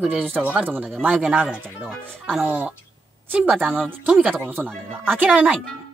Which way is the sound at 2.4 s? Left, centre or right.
Right.